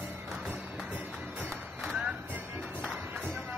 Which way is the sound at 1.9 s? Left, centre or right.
Centre.